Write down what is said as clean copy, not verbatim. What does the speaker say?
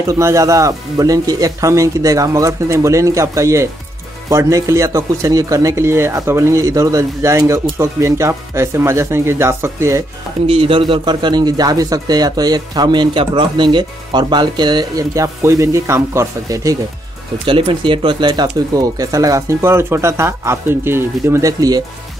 उतना ज़्यादा बोलें कि एक ठाम में इनकी देगा, मगर फिर बोलें कि आपका ये पढ़ने के लिए तो कुछ यानी करने के लिए आप तो बोलेंगे इधर उधर जाएंगे उस वक्त भी इनके आप ऐसे मजा से इनके जा सकते हैं। आप इनके इधर उधर कर कर इनके जा भी सकते हैं, या तो एक ठाम में इनके आप रख देंगे और बाल के यानी कि आप कोई भी इनके काम कर सकते हैं, ठीक है। तो चलिए फ्रेंड्स, ये टॉर्च लाइट आप सभी को कैसा लगा, सिंपल और छोटा था, आप तो इनकी वीडियो में देख लिए।